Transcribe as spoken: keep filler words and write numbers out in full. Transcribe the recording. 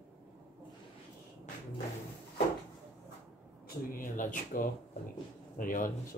So, yun yung lunch ko ngayon. So,